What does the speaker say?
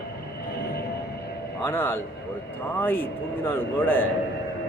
ஆனால் ஒரு தாய் தூங்கினாலும் கூட.